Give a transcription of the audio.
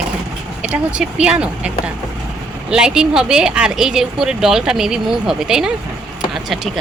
এটা হচ্ছে পিয়ানো, একটা লাইটিং হবে, আর এই যে উপরের ডলটা মেবি মুভ হবে, তাই না? আচ্ছা ঠিক আছে।